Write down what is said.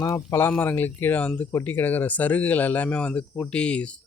பலா மரங்களுக்கு கீழே வந்து கொட்டி கிடக்கிற சருகுகள் எல்லாமே வந்து கூட்டி.